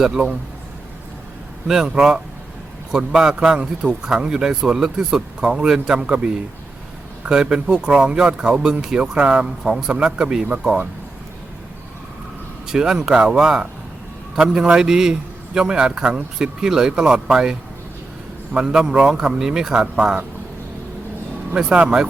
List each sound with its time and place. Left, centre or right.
0.0 s speech: centre
1.6 s speech: centre
12.6 s speech: centre
21.5 s speech: centre